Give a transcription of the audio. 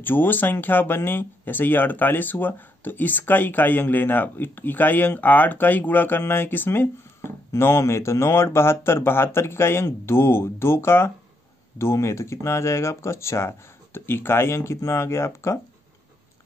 जो संख्या बने, जैसे ये 48 हुआ तो इसका इकाई अंक लेना, इकाई अंक 8 का ही गुणा करना है किसमें, 9 में, तो 9 8 72, 72 की इकाई अंक 2, 2 का 2 में, तो कितना आ जाएगा आपका 4। तो इकाई अंक कितना आ गया आपका?